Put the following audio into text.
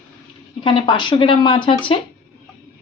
এখানে 500 গ্রাম মাছ আছে।